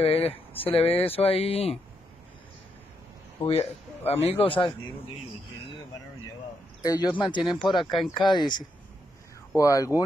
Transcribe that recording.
Se le ve eso ahí. Uy, amigos, ellos mantienen por acá en Cádiz o algún.